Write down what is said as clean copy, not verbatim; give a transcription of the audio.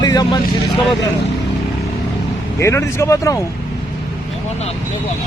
సంబంధించి తీసుకోబోతున్నాను. ఏ నుండి తీసుకోబోతున్నావు?